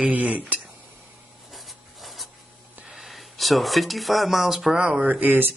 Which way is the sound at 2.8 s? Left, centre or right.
Centre.